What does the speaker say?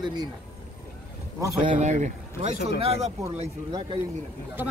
De Mina. No ha fallado. No ha hecho nada por la inseguridad que hay en Minatitlán.